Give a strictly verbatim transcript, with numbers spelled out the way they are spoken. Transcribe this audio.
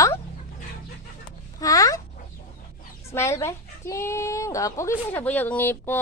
Ha? Smile ba? Ching, gapo gid siya buyag ang ngipon.